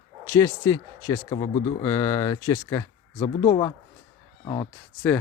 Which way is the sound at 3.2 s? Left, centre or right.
Left.